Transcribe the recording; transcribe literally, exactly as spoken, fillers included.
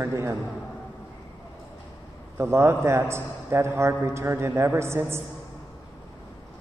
To him. The love that that heart returned him ever since.